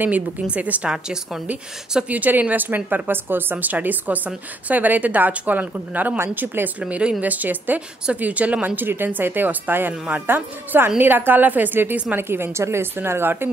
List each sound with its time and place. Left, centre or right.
0.0 s speech: right
0.9 s speech: centre
1.5 s speech: right
6.8 s a woman's voice: centre; by 13.5 s right